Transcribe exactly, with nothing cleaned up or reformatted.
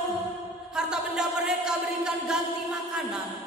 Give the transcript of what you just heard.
Harta benda mereka berikan ganti makanan.